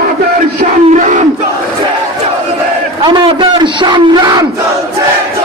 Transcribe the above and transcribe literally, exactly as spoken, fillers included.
আমাদের সংগ্রাম, আমাদের সংগ্রাম।